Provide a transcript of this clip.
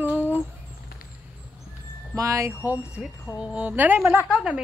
My home sweet home. Nanay, malakaw na mi.